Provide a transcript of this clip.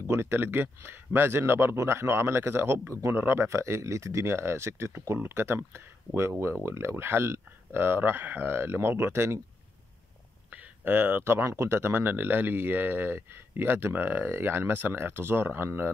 الجون الثالث جه، ما زلنا برضو نحن عملنا كذا، هوب الجون الرابع، فلقيت الدنيا سكتت وكله اتكتم، والحل راح لموضوع تاني. طبعا كنت أتمنى ان الأهلي يقدم يعني مثلا اعتذار عن.